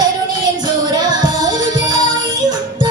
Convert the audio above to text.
തരുണിയൻ ജോരാ. പാരിതയായി.